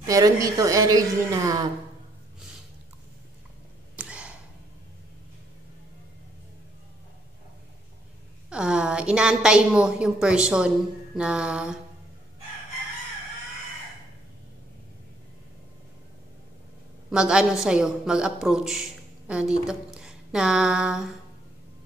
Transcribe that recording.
Meron dito energy na inaantay mo yung person na mag-ano sa'yo, mag-approach dito, na.